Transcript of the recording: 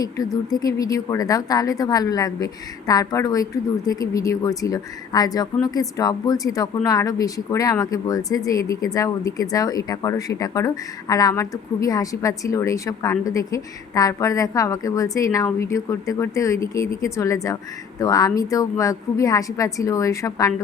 একটু দূর থেকে ভিডিও করে দাও, তাহলে তো ভালো লাগবে। তারপর ও একটু দূর থেকে ভিডিও করছিল, আর যখন ওকে স্টপ বলছি তখন ও আরও বেশি করে আমাকে বলছে যে এদিকে যাও, ওদিকে যাও, এটা করো, সেটা করো। আর আমার তো খুবই হাসি পাচ্ছিলো ওর এইসব কাণ্ড দেখে। তারপর দেখো আমাকে বলছে না, ভিডিও করতে করতে ওইদিকে এইদিকে চলে যাও। তো আমি তো খুবই হাসি পাচ্ছিলো ও এসব কাণ্ড।